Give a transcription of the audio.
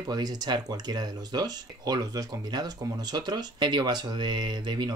Podéis echar cualquiera de los dos o los dos combinados como nosotros. Medio vaso de vino.